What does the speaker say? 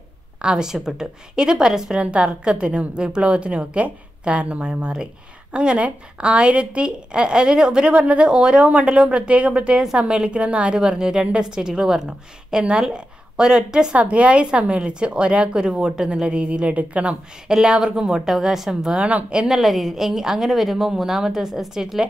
ആവശ്യപ്പെട്ടു. ഇത് പരസ്പരം തർക്കത്തിനും വിപ്ലവത്തിനുമൊക്കെ കാരണമായി മാറി. അങ്ങനെ അതിന് ഇവർ പറഞ്ഞത് ഓരോ മണ്ഡലവും പ്രത്യേകം പ്രത്യേകം സമ്മേളിക്കണമെന്ന് ആര് പറഞ്ഞു? രണ്ട് എസ്റ്റേറ്റുകൾ പറഞ്ഞു. എന്നാൽ ഒരൊറ്റ സഭയായി സമ്മേളിച്ച് ഒരാൾക്കൊരു വോട്ട് എന്നുള്ള രീതിയിൽ എടുക്കണം, എല്ലാവർക്കും വോട്ടവകാശം വേണം എന്നുള്ള രീതിയിൽ. അങ്ങനെ വരുമ്പോൾ മൂന്നാമത്തെ എസ്റ്റേറ്റിലെ